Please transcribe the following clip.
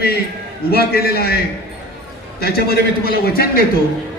मी उभा केलेला आहे, त्याच्यामध्ये मी तुम्हाला वचन देतो.